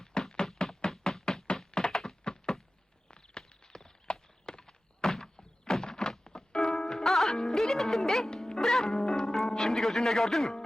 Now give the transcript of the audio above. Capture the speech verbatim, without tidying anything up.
Aa, deli misin be? Bırak! Şimdi gözünle gördün mü?